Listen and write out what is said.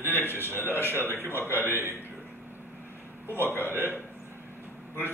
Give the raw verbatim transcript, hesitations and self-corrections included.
Dilekçesine de aşağıdaki makaleyi ekliyor. Bu makale.